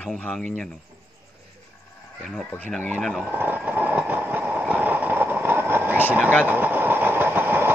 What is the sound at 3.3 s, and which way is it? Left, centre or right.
Vehicle, right.